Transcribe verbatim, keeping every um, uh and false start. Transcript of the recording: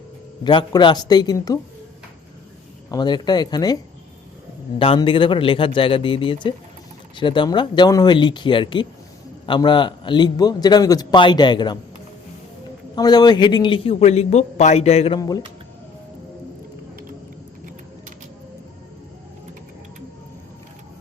Drug করে আসতেই কিন্তু আমাদের একটা এখানে ডান দিকে দেখো একটা লেখার জায়গা দিয়ে দিয়েছে, সেটাতে আমরা যেমনভাবে লিখি আর কি, আমরা লিখব যেটা আমি করছি পাই ডায়াগ্রাম। আমরা যেভাবে হেডিং লিখি উপরে লিখব পাই ডায়াগ্রাম বলে।